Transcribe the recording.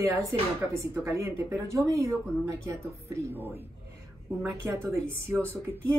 Ideal sería un cafecito caliente, pero yo me he ido con un macchiato frío hoy. Un macchiato delicioso que tiene.